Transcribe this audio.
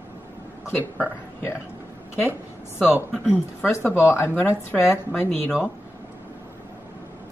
clipper here. Okay, so first of all, I'm gonna thread my needle.